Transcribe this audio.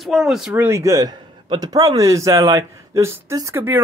This one was really good, but the problem is that like this could be.